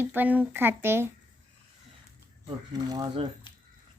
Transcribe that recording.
पण खाते. माझं.